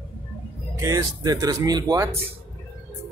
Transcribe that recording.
que es de 3000 watts.